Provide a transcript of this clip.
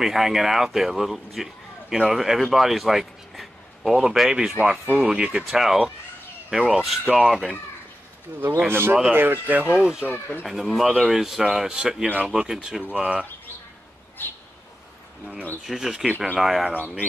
Hanging out there, little, you know, everybody's like, all the babies want food, you could tell. They're all starving. They're all sitting there with their holes open. And the mother is, you know, looking to, I don't know, she's just keeping an eye out on me.